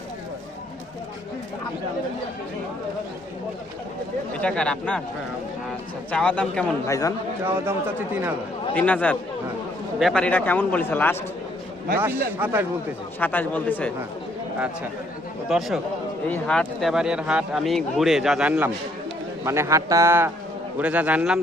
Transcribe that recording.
এটা কার আপনার? আচ্ছা, চাওয়া দাম কেমন ভাইজান? চাওয়া দাম চাচ্ছি 3000। 3000। ব্যাপারীরা কেমন বলেছে লাস্ট? লাস্ট 27 বলতেছে। 27 বলতেছে। হ্যাঁ। আচ্ছা দর্শক, এই হাট তেবাড়িয়ার হাট আমি ঘুরে যা জানলাম, মানে হাটটা ঘুরে যা জানলাম।